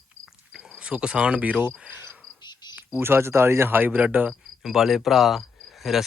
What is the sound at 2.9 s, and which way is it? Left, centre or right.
Speech, right.